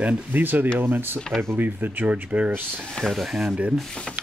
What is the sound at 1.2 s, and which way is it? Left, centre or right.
Speech, centre.